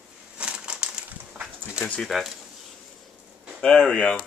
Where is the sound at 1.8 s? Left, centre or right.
Centre.